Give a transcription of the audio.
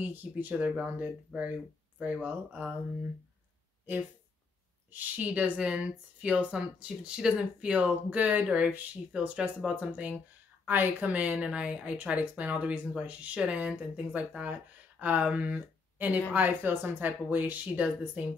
We keep each other grounded very, very well. If she doesn't feel good, or if she feels stressed about something, I come in and I try to explain all the reasons why she shouldn't and things like that. And if I feel some type of way, she does the same.